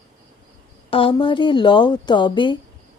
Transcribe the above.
আমারে লও তবে।